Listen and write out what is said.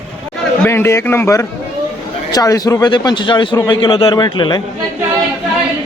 भेंडी एक नंबर, 40 रुपये ते 45 रुपये किलो दर भेटलेला आहे.